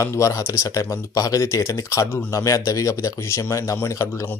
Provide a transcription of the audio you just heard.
පන්දු වාර 48යි පන්දු 5කදී. ඉතින් එතනදී කඩුළු 9ක් දැවී අපි දැක්ක විශේෂයෙන්ම 9 වෙනි කඩුළු ලකුණු.